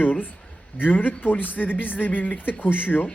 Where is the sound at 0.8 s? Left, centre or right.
Left.